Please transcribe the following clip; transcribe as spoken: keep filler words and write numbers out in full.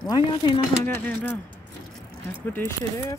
Why y'all can't knock on the goddamn door? I put this shit there.